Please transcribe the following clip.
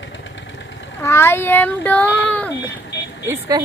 I am dog. इसका।